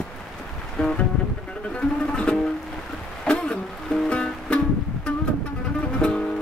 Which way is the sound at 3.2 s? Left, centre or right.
Centre.